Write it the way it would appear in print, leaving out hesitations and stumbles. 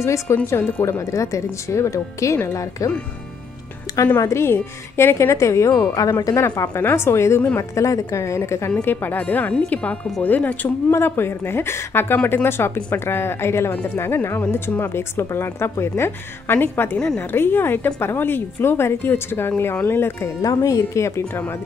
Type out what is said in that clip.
Wise கொஞ்சம் வந்து கூட மாதிரி தான் தெரிஞ்சிச்சு. பட் ஓகே, நல்லாயிருக்கு. அந்த மாதிரி எனக்கு என்ன தேவையோ அதை மட்டும்தான் நான் பார்ப்பேன்னா. ஸோ எதுவுமே மற்றதெல்லாம் இதுக்கு எனக்கு கண்ணுக்கே படாது. அன்றைக்கி பார்க்கும்போது நான் சும்மா தான் போயிருந்தேன். அக்கா மட்டும்தான் ஷாப்பிங் பண்ணுற ஐடியாவில் வந்திருந்தாங்க. நான் வந்து சும்மா அப்படியே எக்ஸ்ப்ளோர் பண்ணலான்ட்டு தான் போயிருந்தேன். அன்றைக்கி பார்த்தீங்கன்னா நிறைய ஐட்டம், பரவாயில்லையே இவ்வளோ வெரைட்டி வச்சுருக்காங்களே, ஆன்லைனில் இருக்க எல்லாமே இருக்கே அப்படின்ற மாதிரி.